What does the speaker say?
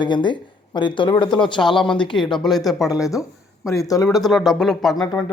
జరిగింది. మరి తొలి విడతలో చాలామందికి డబ్బులు అయితే పడలేదు. మరి తొలి విడతలో డబ్బులు పడినటువంటి